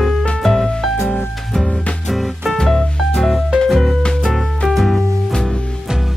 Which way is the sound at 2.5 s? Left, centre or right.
Centre.